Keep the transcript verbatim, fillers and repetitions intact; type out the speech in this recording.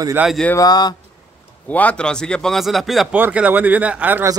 Wendy Light lleva cuatro, así que pónganse las pilas porque la Wendy viene a arrasar.